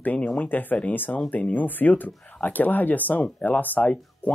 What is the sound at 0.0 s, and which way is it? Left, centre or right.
Speech, left.